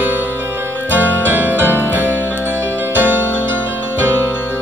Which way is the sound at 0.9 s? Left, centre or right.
Right.